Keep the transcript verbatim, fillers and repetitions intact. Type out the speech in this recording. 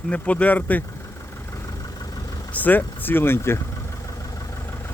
Не подертий. Все ціленьке.